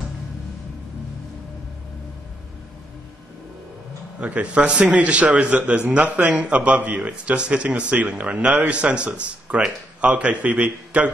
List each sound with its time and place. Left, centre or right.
4.2 s a man's voice: right